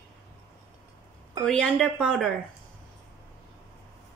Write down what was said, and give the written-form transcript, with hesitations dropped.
Coriander powder.